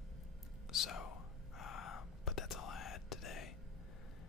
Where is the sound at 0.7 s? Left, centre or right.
Left.